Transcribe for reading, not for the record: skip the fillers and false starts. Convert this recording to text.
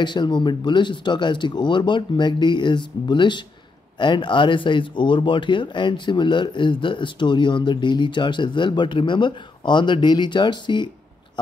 Directional movement bullish, stochastic overbought, MACD is bullish and RSI is overbought here, and similar is the story on the daily charts as well. But remember, on the daily charts, see,